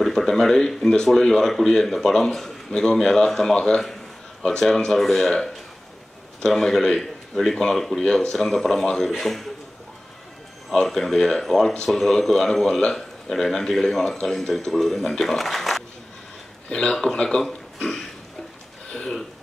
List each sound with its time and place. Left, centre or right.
0.0 s speech: centre
6.4 s speech: centre
10.7 s speech: centre
16.6 s speech: centre
18.9 s a sound: centre